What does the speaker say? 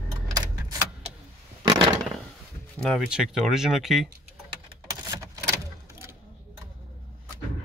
Now we check the original key.